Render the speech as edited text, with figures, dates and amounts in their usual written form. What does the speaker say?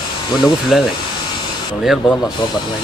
Way nagu filaan lahayd, dhalinyar badan baan soo barnay.